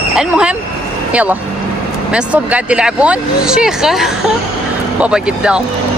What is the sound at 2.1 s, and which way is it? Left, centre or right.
Speech, centre.